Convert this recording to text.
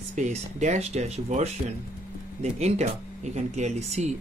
space dash dash version, then enter. You can clearly see